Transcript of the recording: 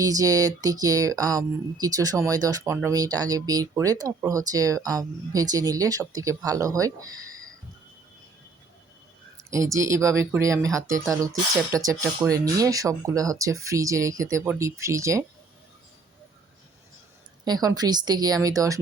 ফ্রিজের থেকে কিছু সময় 10-15 মিনিট আগে বের করে তারপর হচ্ছে ভেজে নিলে সবথেকে ভালো হয়। এই যে এভাবে করে আমি হাতের তালুতে চ্যাপটা চ্যাপটা করে নিয়ে সবগুলো হচ্ছে ফ্রিজে রেখে দেবো, ডিপ ফ্রিজে। এখন ফ্রিজ থেকে আমি 10